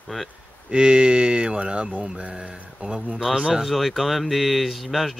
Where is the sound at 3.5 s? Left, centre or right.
Centre.